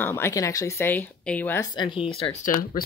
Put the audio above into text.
I can actually say AUS and he starts to